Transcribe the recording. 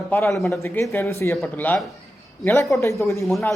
பாராளுமன்றத்துக்கு தேர்வு செய்யப்பட்டுள்ளார். நிலக்கோட்டை தொகுதி முன்னாள்